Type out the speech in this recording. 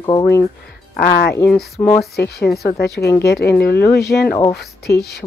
Going in small sections so that you can get an illusion of stitch.